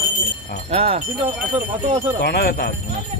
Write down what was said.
हा. तोंडार येता.